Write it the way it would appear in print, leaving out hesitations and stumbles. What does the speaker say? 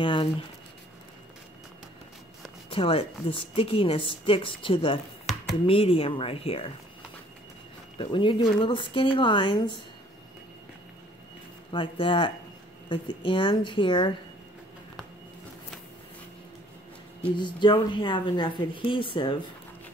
And till the stickiness sticks to the medium right here. But when you're doing little skinny lines like that, like the end here, you just don't have enough adhesive.